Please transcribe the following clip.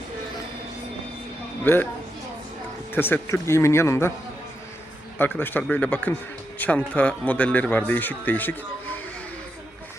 Ve tesettür giyimin yanında arkadaşlar böyle bakın çanta modelleri var değişik değişik.